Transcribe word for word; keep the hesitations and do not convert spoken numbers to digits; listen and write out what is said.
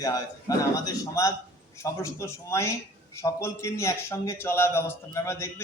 দেওয়া হয়েছে, কারণ আমাদের সমাজ সমস্ত সময়ই সকলকে নিয়ে একসঙ্গে চলার ব্যবস্থা। আপনারা দেখবেন।